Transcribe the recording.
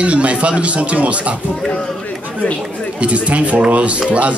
In my family, something must happen. It is time for us to ask.